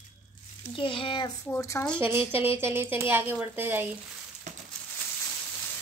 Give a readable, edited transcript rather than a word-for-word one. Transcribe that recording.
ये है 4 साउंड। चलिए चलिए चलिए चलिए आगे बढ़ते जाइए।